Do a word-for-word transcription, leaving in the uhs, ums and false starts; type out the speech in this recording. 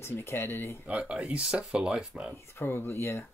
Seem to care, did he? I, I, he's set for life, man. He's probably, yeah.